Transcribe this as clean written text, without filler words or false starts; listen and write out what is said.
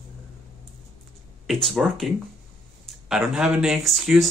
It's working. I don't have any excuses.